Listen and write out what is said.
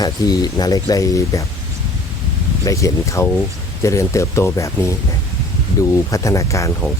ที่นาเล็กได้แบบ ได้เห็นเขาเจริญเติบโตแบบนี้นะ ดูพัฒนาการของ